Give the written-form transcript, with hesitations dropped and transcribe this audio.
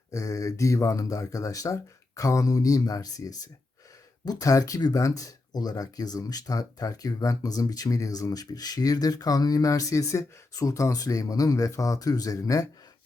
Divanında arkadaşlar Kanuni Mersiyesi. Bu terkibi bent olarak yazılmış, terkibi bent nazım biçimiyle yazılmış bir şiirdir. Kanuni Mersiyesi Sultan Süleyman'ın vefatı üzerine.